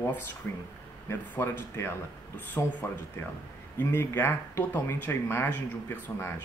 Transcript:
Off-screen, né, do fora de tela, do som fora de tela, e negar totalmente a imagem de um personagem.